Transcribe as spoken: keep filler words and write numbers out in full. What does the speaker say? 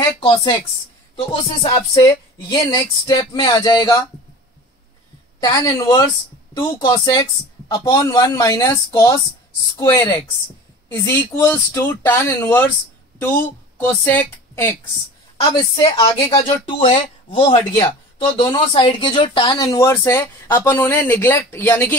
है cos x, तो उस हिसाब से ये नेक्स्ट स्टेप में आ जाएगा tan inverse two cos x upon one minus cos square x is equals to tan inverse two cosec x। अब इससे आगे का जो टू है वो हट गया, तो दोनों साइड के जो tan inverse है अपन उन्हें निग्लेक्ट यानी कि।